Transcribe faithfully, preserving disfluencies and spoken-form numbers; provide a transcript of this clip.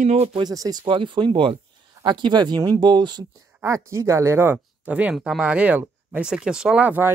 Pôs essa escória e foi embora. Aqui vai vir um embolso. Aqui, galera, ó, tá vendo? Tá amarelo, mas isso aqui é só lavar.